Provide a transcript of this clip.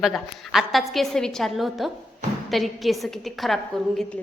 बघा, आत्ताच केस विचारलं होतं तरी केस किती खराब करून घेतले.